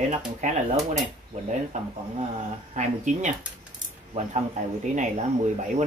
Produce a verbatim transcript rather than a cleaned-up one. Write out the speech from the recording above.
Nó cũng khá là lớn quá nè, hoành đế tầm khoảng hai mươi chín nha. Hoành thân tại vị trí này là mười bảy.